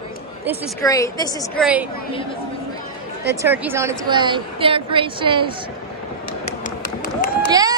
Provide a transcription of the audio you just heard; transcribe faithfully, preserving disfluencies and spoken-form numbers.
This is great. This is great. The turkey's on its way. There Grace is. Yeah!